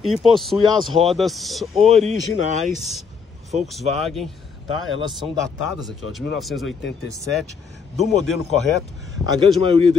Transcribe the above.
E possui as rodas originais Volkswagen, tá? Elas são datadas aqui, ó, de 1987, do modelo correto. A grande maioria